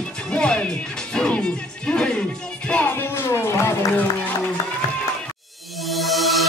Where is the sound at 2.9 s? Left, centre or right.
Left.